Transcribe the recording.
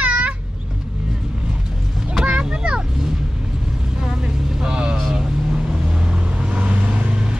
Ibu apa tu? Wah.